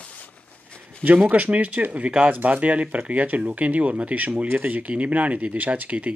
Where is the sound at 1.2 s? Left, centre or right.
Right.